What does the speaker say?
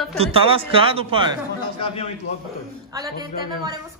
Tu tá lascado, pai. Os gaviões logo, Vitor. Olha, tem até memória muscular.